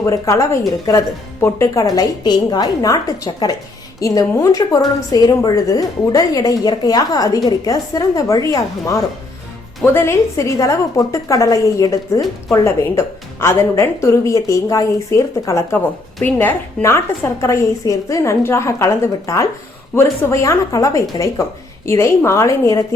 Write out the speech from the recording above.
ஒரு கலவை இருக்கிறது. பொட்டுக்கடலை, தேங்காய், நாட்டு சர்க்கரை இந்த மூன்று பொருளும் சேரும் பொழுது உடல் எடை இயற்கையாக அதிகரிக்க சிறந்த வழியாக மாறும். முதலில் சிறிதளவு பொட்டுக்கடலையை எடுத்து கொள்ள வேண்டும். அதனுடன் துருவிய தேங்காயை சேர்த்து கலக்கவும். பின்னர் நாட்டு சர்க்கரையை சேர்த்து நன்றாக கலந்துவிட்டால் ஒரு சுவையான கலவை கிடைக்கும். இதை மாலை நேரத்தில்